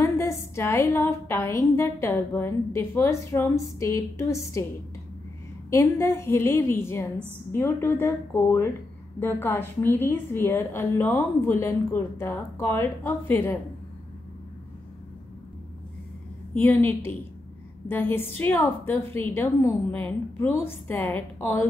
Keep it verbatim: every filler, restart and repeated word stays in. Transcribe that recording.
The style of tying the turban differs from state to state. In the hilly regions, due to the cold, the Kashmiris wear a long woolen kurta called a firan. Unity. The history of the freedom movement proves that all.